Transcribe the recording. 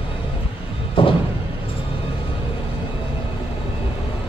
(no speech)